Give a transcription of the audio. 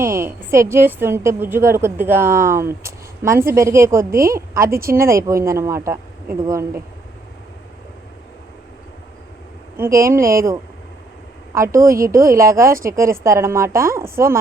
Set చేస్తుంటే బుజ్జుగాడు కొద్దిగా మనసు పెరిగే కొద్దీ అది చిన్నది అయిపోయింది అనమాట. ఇదిగోండి, ఇంకేం లేదు, అటు ఇటు ఇలాగా స్టిక్కర్ ఇస్తారనమాట. సో.